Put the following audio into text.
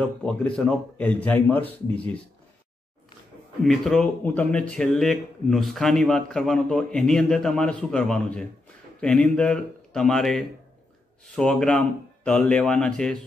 Progression of Alzheimer's disease. મિત્રો, હું તમને છેલ્લે એક નુસ્ખાની વાત કરવાનો, તો એની અંદર તમારે શું કરવાનું છે? તો એની અંદર તમારે 100 ગ્રામ તલ લેવાના છે.